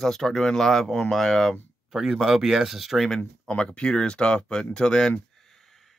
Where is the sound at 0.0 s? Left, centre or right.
Centre.